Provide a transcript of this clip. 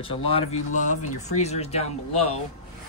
Which a lot of you love, and your freezer is down below.